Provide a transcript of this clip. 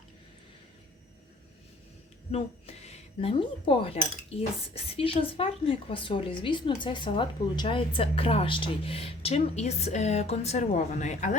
Ну, на мій погляд, із свіжозвареної квасолі, звісно, цей салат виходить кращий, чим із консервованої. Але